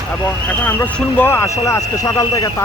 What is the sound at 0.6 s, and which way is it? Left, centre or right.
Speech, left.